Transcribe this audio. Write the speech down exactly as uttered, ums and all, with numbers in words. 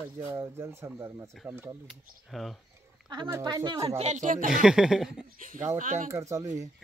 ज- जलसंधारणाचं काम चालू आहे. हा. स्वच्छ भारत चालू आहे. गावात टँकर चालू आहे.